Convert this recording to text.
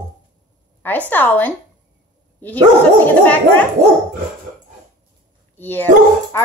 Hi, Stalin. You hear something in the background? Yeah.